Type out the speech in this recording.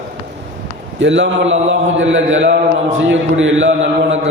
எல்லாம் வல்ல அல்லாஹு ஜல்ல ஜலாலு நாம் செய்யக்கூடிய எல்லா நல்வணக்க.